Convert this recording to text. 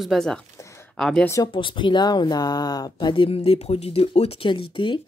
Ce bazar. Alors bien sûr, pour ce prix-là, on n'a pas des produits de haute qualité.